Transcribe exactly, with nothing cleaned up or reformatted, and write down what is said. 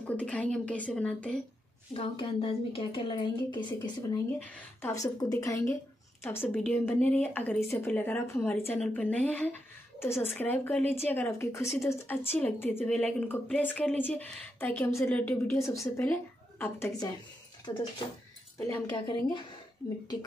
आपको दिखाएंगे हम कैसे बनाते हैं, गांव के अंदाज में क्या क्या लगाएंगे, कैसे कैसे बनाएंगे, तो आप सबको दिखाएंगे। तो आप सब वीडियो में बने रहिए। अगर इससे पहले अगर आप हमारे चैनल पर नए हैं तो सब्सक्राइब कर लीजिए। अगर आपकी खुशी दोस्त अच्छी लगती है तो बेल आइकन को प्रेस कर लीजिए ताकि हमसे रिलेटेड वीडियो सबसे पहले आप तक जाए। तो दोस्तों पहले हम क्या करेंगे, मिट्टी।